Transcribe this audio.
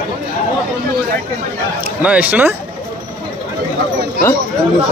ಅಣ್ಣ ಎಷ್ಟಣ್ಣ? ಹಾಂ.